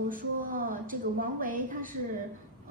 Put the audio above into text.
说这个王维他是。